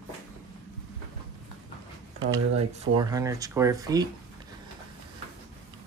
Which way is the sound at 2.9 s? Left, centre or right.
Centre.